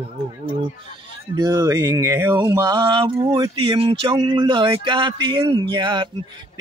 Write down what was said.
Đời nghèo mà vui tìm trong lời ca tiếng nhạc.